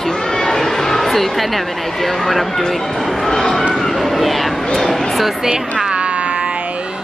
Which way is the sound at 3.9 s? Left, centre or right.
Centre.